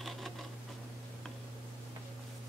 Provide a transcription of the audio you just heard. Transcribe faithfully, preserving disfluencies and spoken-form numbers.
(no speech)